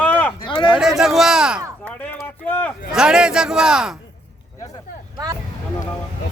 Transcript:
झाडे जगवा. झाडे वाचवा. झाडे जगवा.